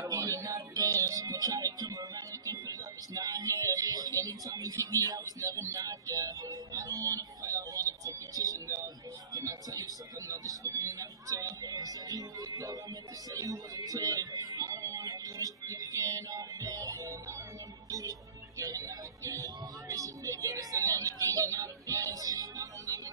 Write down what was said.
Lamborghini, not a Benz. Don't try to come around looking for love, it's not here. Anytime you hit me, I was never not there. I don't wanna fight, I wanna take you to Chanel. Can I tell you something I just hope you never tell? I said you was a love, I meant to say you was a 10. I don't wanna do this again, oh man. I don't wanna do this again, not again. Listen, baby, this a Lamborghini, not a Benz. I don't even.